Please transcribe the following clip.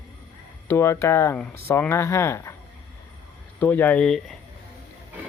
ตัวกลาง 255 ตัวใหญ่